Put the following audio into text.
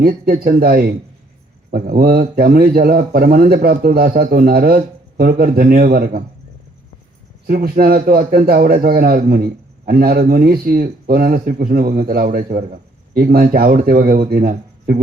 नित्य छंद आहे बघा. व त्यामुळे ज्याला परमानंद प्राप्त होत असा तो नारद खरोखर धन्य बरं का. श्रीकृष्णाला तो अत्यंत आवडायचा बघा नारद मुनी. आणि नारद मुनी कोणाला श्रीकृष्ण भगवंताला आवडायचे बरं का. एक माणसे आवडते बघा होते ना.